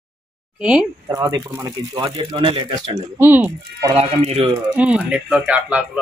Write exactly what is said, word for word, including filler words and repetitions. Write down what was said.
Okay. తర్వాత ఇప్పుడు మనకి జార్జెట్ లోనే లేటెస్ట్ అండి ఇది. ఇప్పటిదాకా మీరు అన్నిట్లో క్యాట్లాగ్ లో.